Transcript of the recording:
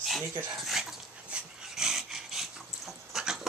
Sneak attack.